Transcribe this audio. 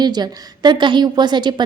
निर्जल, तर काही उपवासाचे.